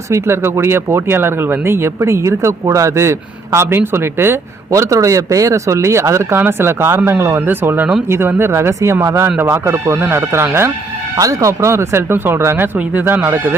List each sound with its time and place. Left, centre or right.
0.1 s speech: right
4.7 s speech: right
11.2 s speech: right